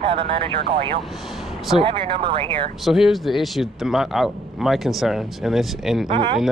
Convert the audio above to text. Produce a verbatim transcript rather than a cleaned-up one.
Have a manager call you. So I have your number right here. So here's the issue, the, my I, my concerns, and this and, uh-huh. and, and.